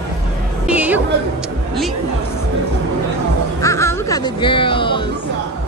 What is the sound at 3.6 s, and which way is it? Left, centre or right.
Speech, centre.